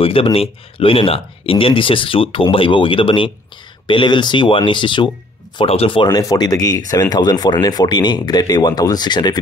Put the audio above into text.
ꯑꯣꯏꯒꯗꯕꯅꯤ, ꯂꯣꯏꯅꯅ ꯏꯟꯗꯤꯌꯟ ꯗꯤꯁꯦꯁꯁꯨ ꯊꯣꯡꯕ ꯍꯩꯕ ꯑꯣꯏꯒꯗꯕꯅꯤ। ꯄꯦ ꯂꯦꯚꯦꯜ ꯁꯤ 1 ꯅꯤ, ꯁꯤꯁꯨ 4440 dagi 7440 ni, grade pay 1650।